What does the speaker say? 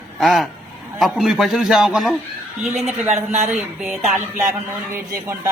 అప్పుడు నువ్వు ఈ పచ్చడి చూసి ఏమనుకున్నావు? వీళ్ళు ఇట్లా పెడుతున్నారు, తాలింపు లేకుండా నూనె వేడి చేయకుండా.